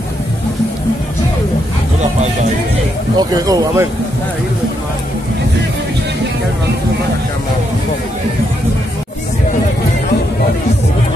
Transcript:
Okay, oh, amen.